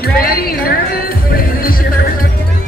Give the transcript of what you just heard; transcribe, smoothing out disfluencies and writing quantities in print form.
You ready? You nervous? Is this your first rodeo?